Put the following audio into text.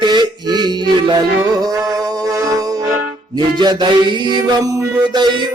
ఈ ఇలలో నిజ దైవంబు దైవ.